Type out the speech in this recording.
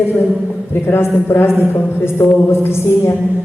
Светлым, прекрасным праздником Христового Воскресения.